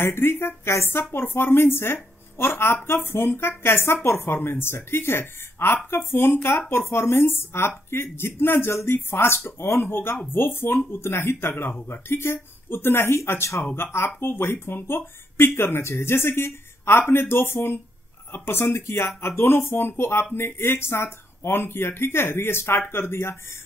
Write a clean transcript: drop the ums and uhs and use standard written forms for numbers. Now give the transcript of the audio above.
Battery का कैसा performance है और आपका फोन का कैसा परफॉर्मेंस है, ठीक है। आपका फोन का परफॉर्मेंस आपके जितना जल्दी फास्ट ऑन होगा वो फोन उतना ही तगड़ा होगा, ठीक है, उतना ही अच्छा होगा। आपको वही फोन को पिक करना चाहिए। जैसे कि आपने दो फोन पसंद किया और दोनों फोन को आपने एक साथ ऑन किया, ठीक है, रीस्टार्ट कर दिया।